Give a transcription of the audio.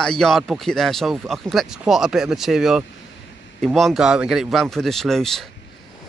A yard bucket there, so I can collect quite a bit of material in one go and get it ran through the sluice.